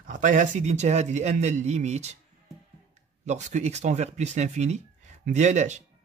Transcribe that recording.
عطيها سيدي انت هادي، لأن ال limite lorsque x tend vers plus l'infini ديالاش؟